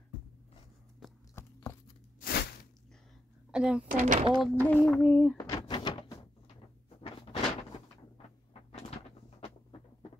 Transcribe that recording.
And then from Old Navy.